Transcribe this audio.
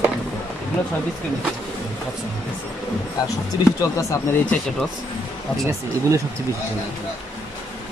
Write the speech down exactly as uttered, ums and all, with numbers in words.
এগুলো ছয় পিস করে নিতে হবে। আচ্ছা। আর সবচেয়ে বেশি চলতেছে আপনার এই চারটা টস, ঠিক আছে, এগুলো সবচেয়ে বেশি চলে।